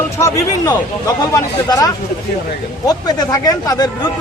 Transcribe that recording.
সহ বিভিন্ন দখল বাণিজ্য দ্বারা ওত পেতে থাকেন, তাদের বিরুদ্ধে।